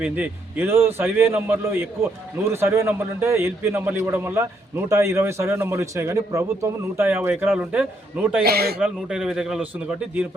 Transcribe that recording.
ఏదో సర్వే నంబర్లు ఎక్కువ 100 సర్వే నంబర్లు ఉంటే ఎల్పీ నంబర్లు ఇవ్వడం వల్ల 120 సర్వే నంబర్లు వచ్చినాయి. కానీ ప్రభుత్వం 150 ఎకరాలు ఉంటే 120 ఎకరాలు 125 ఎకరాలు వస్తుంది. కాబట్టి దీనిపై.